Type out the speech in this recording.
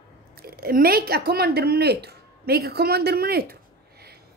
Make a common denominator. Make a common denominator.